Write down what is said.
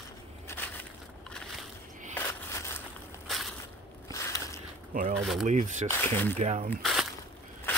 Well, all the leaves just came down.